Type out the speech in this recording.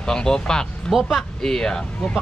Bang Bopak. Bopak. Iya. Bopak.